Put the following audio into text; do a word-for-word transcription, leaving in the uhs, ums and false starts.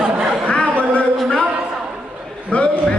ห้าหมื่นหนึ่งนับ หนึ่ง